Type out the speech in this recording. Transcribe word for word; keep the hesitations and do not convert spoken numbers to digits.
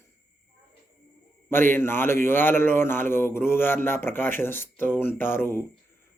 మరి నాలుగు యుగాలలో నాలుగు గురువుగారులా ప్రకాశిస్తూ ఉంటారు.